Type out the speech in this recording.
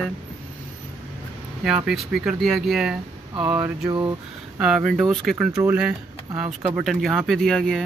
यहाँ पे एक स्पीकर दिया गया है और जो विंडोज़ के कंट्रोल हैं उसका बटन यहाँ पे दिया गया है।